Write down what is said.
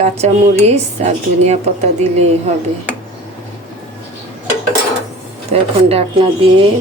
কাঁচামরিচ আর ধনিয়া পাতা দিলেই হবে। তো এখন ঢাকনা দিয়ে।